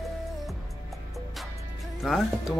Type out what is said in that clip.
Tá? Então